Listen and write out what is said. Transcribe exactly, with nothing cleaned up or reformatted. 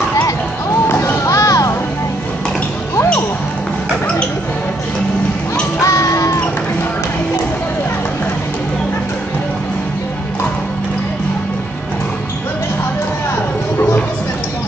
That. Oh, wow. Ooh. Ah.